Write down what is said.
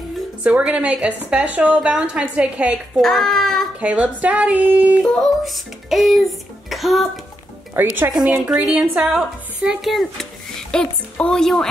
So we're gonna make a special Valentine's Day cake for Caleb's daddy. First is cup. Are you checking the ingredients out? Second, it's oil.